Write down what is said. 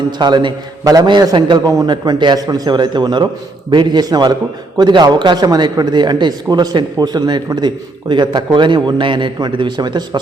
సాధించాలనే బలమైన సంకల్పం ఉన్నటువంటి ఆస్పిరెంట్స్ ఎవరైతే ఉన్నారో బీఈడీ చేసిన వాళ్ళకు కొద్దిగా అవకాశం అనేటువంటిది, అంటే స్కూల్ అసిస్టెంట్ పోస్టులు అనేటువంటిది కొద్దిగా తక్కువగానే ఉన్నాయనేటువంటిది విషయం అయితే.